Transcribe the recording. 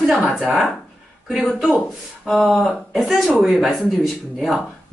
푸자마자. 그리고 또 essential oil 말씀드리고 싶은데요.